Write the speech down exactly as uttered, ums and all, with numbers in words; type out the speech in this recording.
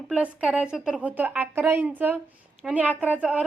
Plus करायचं तर होतं अकरा इंच आणि अकराचं.